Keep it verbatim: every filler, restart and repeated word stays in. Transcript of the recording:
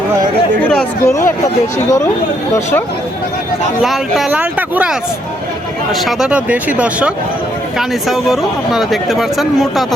কুরাস গরু, একটা দেশি গরু দর্শক। লালটা লালটা কুরাস আর সাদাটা দেশি দর্শক। কানিসাও গরু আপনারা দেখতে পাচ্ছেন, মোটা।